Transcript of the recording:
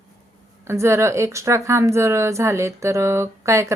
जर एक्स्ट्रा खांब जर झाले तर काय?